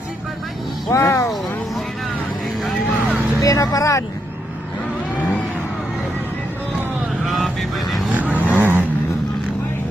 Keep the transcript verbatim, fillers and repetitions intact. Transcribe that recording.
Wow. Si Pina Paran. Grabe ba?